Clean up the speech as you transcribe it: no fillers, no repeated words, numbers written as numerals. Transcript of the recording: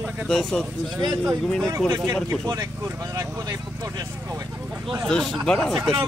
To jest od gminy Kurów i Markuszów. Coś baranów też.